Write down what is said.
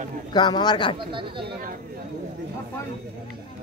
কাম আমার কাট।